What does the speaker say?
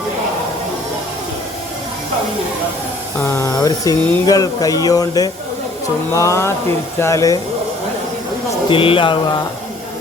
ഒരു സിംഗിൾ കൈകൊണ്ട് ചുമ്മാ തിരിച്ചാൽ സ്റ്റില്ലാവുക.